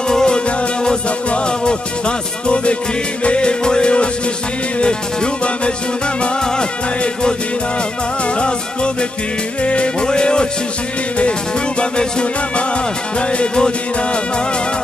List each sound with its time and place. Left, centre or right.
0.1 s music: centre
8.4 s music: left
11.8 s music: left